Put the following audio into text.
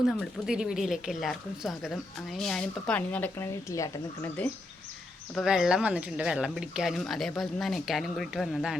നമ്മുടെ പുതിയൊരു വീഡിയോയിലേക്ക് എല്ലാവർക്കും സ്വാഗതം. അങ്ങനെ ഞാനിപ്പോൾ പണി നടക്കണ വീട്ടിലാട്ടോ നിൽക്കുന്നത്. അപ്പോൾ വെള്ളം വന്നിട്ടുണ്ട്. വെള്ളം പിടിക്കാനും അതേപോലെ നനയ്ക്കാനും കൂടിയിട്ട് വന്നതാണ്.